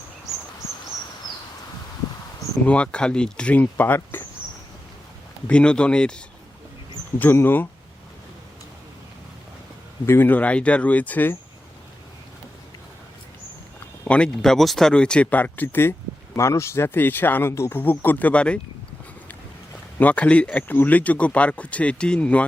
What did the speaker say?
Noakhali dream park বিনোদনের জন্য বিভিন্ন রাইডার রয়েছে, অনেক ব্যবস্থা রয়েছে পার্কটিতে, মানুষ যাতে এসে আনন্দ উপভোগ করতে পারে। নোয়াখালীর একটি উল্লেখযোগ্য পার্ক হচ্ছে এটি।